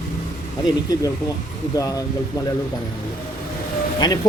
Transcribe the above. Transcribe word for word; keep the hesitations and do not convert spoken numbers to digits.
അതെനിക്ക് ഗൾഫ് മ- ഇത് ഗൾഫ് മലയാളികളോട് പറയാനുള്ളൂ. അനുഭവം.